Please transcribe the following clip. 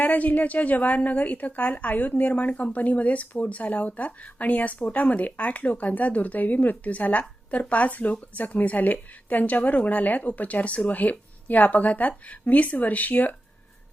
भंडारा जिल्ह्याच्या जवाहरनगर इथं काल आयुध निर्माण कंपनीमध्ये स्फोट झाला होता आणि या स्फोटामध्ये 8 लोकांचा दुर्दैवी मृत्यू झाला, तर 5 लोक जखमी झाले. त्यांच्यावर रुग्णालयात उपचार सुरू आहे. या अपघातात 20 वर्षीय.